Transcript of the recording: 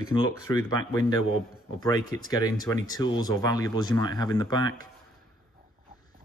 You can look through the back window or break it to get into any tools or valuables you might have in the back.